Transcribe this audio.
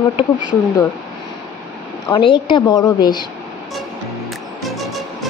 খুব সুন্দর, অনেকটা বড় বেশ।